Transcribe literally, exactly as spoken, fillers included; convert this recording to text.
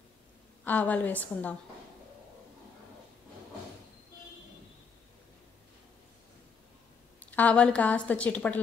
ఆవాలు వేసుకుందాం. ఆవాలు కాస్త చిటపటలు.